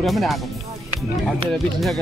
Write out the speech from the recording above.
पनि आएको छ। अब त्यसलाई विशेष।